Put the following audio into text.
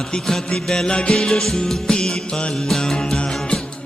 খাতি খাতি বেলা গেল, সুতি পারলাম না।